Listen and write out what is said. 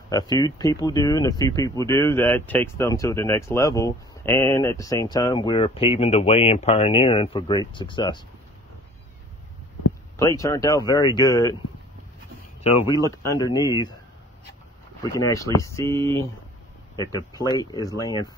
A few people do, and a few people do, that takes them to the next level. And at the same time, we're paving the way and pioneering for great success. Plate turned out very good. So if we look underneath, we can actually see that the plate is laying